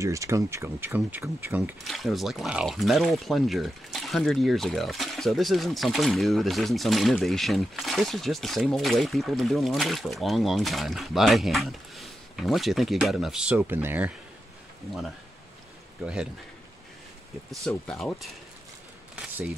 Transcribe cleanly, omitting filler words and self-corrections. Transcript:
Chunk, chunk, chunk, chunk, chunk. It was like, wow, metal plunger, 100 years ago. So this isn't something new. This isn't some innovation. This is just the same old way people have been doing laundry for a long, long time, by hand. And once you think you got enough soap in there, you want to go ahead and get the soap out. Save